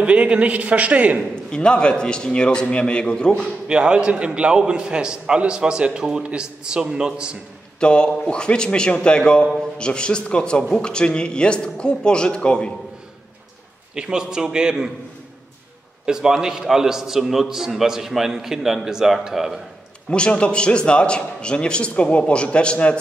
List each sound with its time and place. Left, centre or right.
0.0 s a man's voice: right
1.3 s a man's voice: centre
3.6 s a man's voice: centre
7.8 s a man's voice: centre
13.9 s a man's voice: centre
16.1 s a man's voice: centre
20.1 s a man's voice: left